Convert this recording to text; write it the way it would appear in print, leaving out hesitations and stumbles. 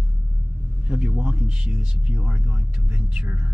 Have your walking shoes if you are going to venture.